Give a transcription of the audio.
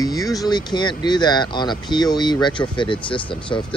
You usually can't do that on a PoE retrofitted system. So if